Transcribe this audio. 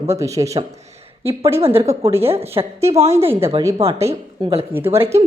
ரொம்ப விசேஷம். இப்படி வந்திருக்கக்கூடிய சக்தி வாய்ந்த இந்த வழிபாட்டை உங்களுக்கு இதுவரைக்கும்